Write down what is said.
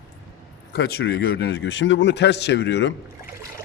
Kaçırıyor gördüğünüz gibi. Şimdi bunu ters çeviriyorum.